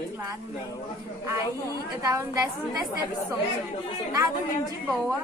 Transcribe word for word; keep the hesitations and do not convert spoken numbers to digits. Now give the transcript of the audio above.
Lado, né? Aí eu tava no décimo terceiro sono, tava dormindo de boa.